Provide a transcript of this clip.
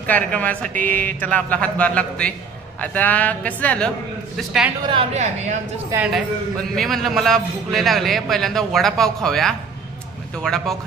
कार्यक्रमासाठी चला आपला हातभार लागतोय. आता कसं झालं, इथं स्टँडवर आलोय आम्ही, आमचं स्टँड आहे. पण मी म्हणलं मला भूक लय लागले, पहिल्यांदा वडापाव खाऊया. तो वडापाव.